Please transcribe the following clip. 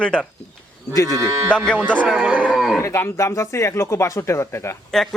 Litre. জি জি জি। দাম কেমন চাচ্ছেন বলে? এটা দাম চাচ্ছি 1,62,000 টাকা। এক।